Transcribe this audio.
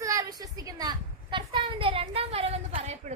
വിശ്വസിക്കുന്ന കർത്താവിന്റെ രണ്ടാം വരവെന്ന് പറയപ്പെടുന്നു.